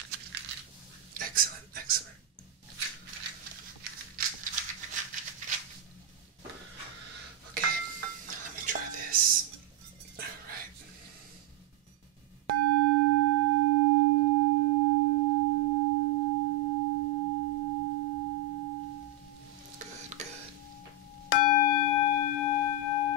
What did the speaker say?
Excellent, excellent. Okay, now let me try this. Alright. Good, good.